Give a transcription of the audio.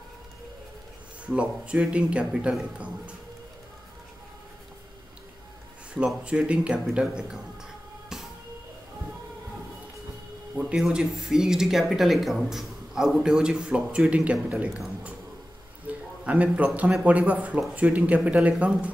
Fluctuating capital account, fluctuating capital account. ଗୋଟିଏ ହେଉଛି fixed capital account, ଆଉ ଗୋଟେ ହେଉଛି ଫ୍ଲକ୍ଚୁଏଟିଂ କ୍ୟାପିଟାଲ ଆକାଉଣ୍ଟ। ଆମେ ପ୍ରଥମେ ପଢ଼ିବା ଫ୍ଲକ୍ଚୁଏଟିଂ କ୍ୟାପିଟାଲ ଆକାଉଣ୍ଟ।